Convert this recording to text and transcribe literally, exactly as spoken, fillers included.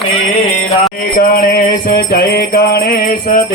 Ganesh Jay Ganesh.